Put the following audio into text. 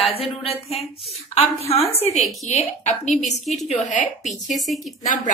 ज़रूरत है। आप ध्यान से देखिए, अपनी बिस्किट जो है पीछे से कितना।